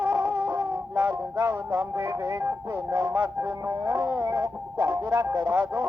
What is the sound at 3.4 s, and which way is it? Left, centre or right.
Music, right.